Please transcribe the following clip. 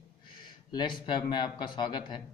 Let's fab में आपका स्वागत है।